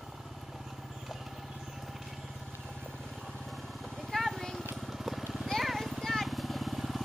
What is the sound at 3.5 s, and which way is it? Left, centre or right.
Vehicle, centre.